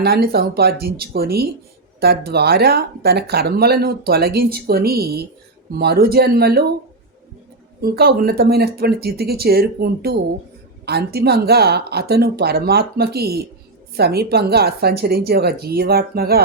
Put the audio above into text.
జ్ఞానాన్ని సముపార్జించుకొని తద్వారా తన కర్మలను తొలగించుకొని మరుజన్మలో ఇంకా ఉన్నతమైనటువంటి స్థితికి చేరుకుంటూ అంతిమంగా అతను పరమాత్మకి సమీపంగా సంచరించే ఒక జీవాత్మగా.